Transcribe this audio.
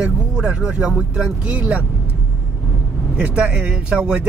Segura, es una ciudad muy tranquila. El Sagüés.